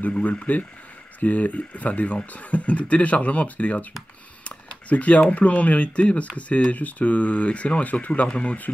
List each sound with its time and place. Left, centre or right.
0.2 s speech: left
4.5 s a sound: left
5.3 s speech: left